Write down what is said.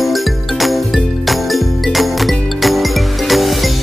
(no speech)